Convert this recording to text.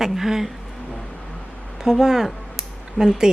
แต่งให้ เพราะว่า มันติด